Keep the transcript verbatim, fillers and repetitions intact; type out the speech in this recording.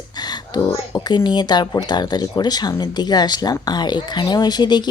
তো ওকে নিয়ে তারপর তাড়াতাড়ি করে সামনের দিকে আসলাম। আর এখানেও এসে দেখি।